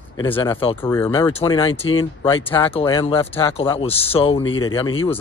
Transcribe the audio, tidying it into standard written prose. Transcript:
in his NFL career. Remember 2019, right tackle and left tackle? That was so needed. I mean, he was